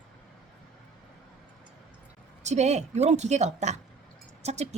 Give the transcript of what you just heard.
집에 이런 기계가 없다. 착즙기.